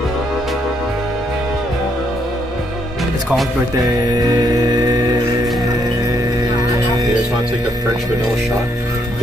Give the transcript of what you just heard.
It's Colin's birthday. You guys want to take a French vanilla shot?